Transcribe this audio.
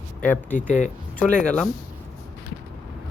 অ্যাপটিতে চলে গেলাম।